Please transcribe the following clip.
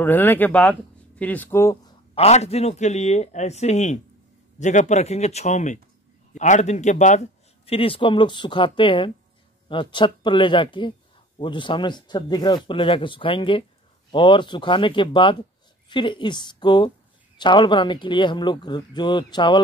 उड़ेलने के बाद फिर इसको 8 दिनों के लिए ऐसे ही जगह पर रखेंगे छांव में। 8 दिन के बाद फिर इसको हम लोग सुखाते हैं छत पर ले जाके, वो जो सामने छत दिख रहा है उस पर ले जाके सुखाएंगे। और सुखाने के बाद फिर इसको चावल बनाने के लिए हम लोग जो चावल।